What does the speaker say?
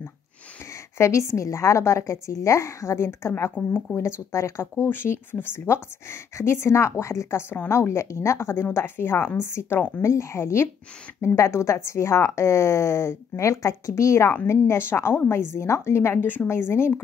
فبسم الله على بركة الله غادي نذكر معكم المكونات والطريقة كلشي في نفس الوقت. خديت هنا واحد الكاسرونه ولا اناء غادي نوضع فيها نص لتر من الحليب، من بعد وضعت فيها معلقه كبيرة من النشا او المايزينا. اللي ما عندوش المايزينا يمكن.